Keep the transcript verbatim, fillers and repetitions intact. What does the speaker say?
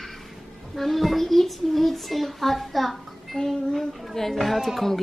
Mommy, we eat meat and hot dog. Guys, I had to come.